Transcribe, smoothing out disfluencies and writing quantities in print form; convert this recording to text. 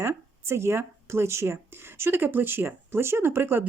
Це є плече. Що таке плече? Плече, наприклад,